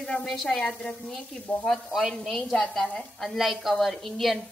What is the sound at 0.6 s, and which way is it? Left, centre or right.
Speech, left.